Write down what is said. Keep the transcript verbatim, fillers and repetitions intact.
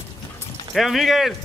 Kære Michael.